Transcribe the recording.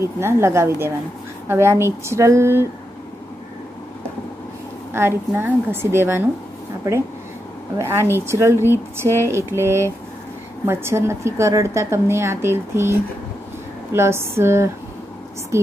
રીતના લગાવી દેવાનું. હવે આ નેચરલ આ રીતના ઘસી દેવાનું આપણે. હવે આ નેચરલ રીત છે એટલે મચ્છર નથી કરડતા તમને આ તેલથી, પ્લસ સ્કીન.